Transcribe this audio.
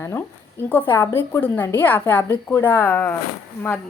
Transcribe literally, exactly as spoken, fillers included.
ఇంకో ఫ్యాబ్రిక్ కూడా ఉందండి. ఆ ఫ్యాబ్రిక్ కూడా మా.